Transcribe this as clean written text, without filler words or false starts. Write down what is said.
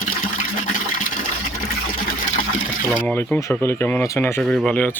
আসসালামু আলাইকুম, সকলে কেমন আছেন? আশা করি ভালো আছেন।